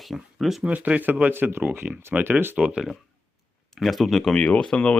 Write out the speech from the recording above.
Плюс-мінус 322, смерть Аристотеля. Наступником його становиться.